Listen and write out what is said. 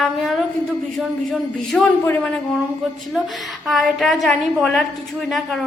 আমিও কিন্তু ভীষণ ভীষণ ভীষণ পরিমাণে গরম করছিল। আর এটা জানি বলার কিছুই না, কারণ।